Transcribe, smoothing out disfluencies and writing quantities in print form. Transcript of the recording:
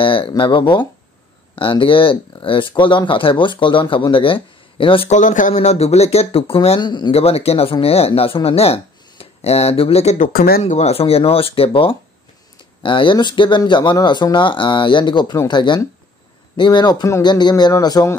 Maibabo, dike scroll down ka·taibo, scroll down ka·bo dake. Ino scroll down ka·eming ino duplicate document inggipa niken na·songna ne. Duplicate document inggipa na·song iano sikdepbo. Iano sikdepani ja·mano na·songna ian dike open ong·taigen. Dike iano open ong·gen, dike iano na·song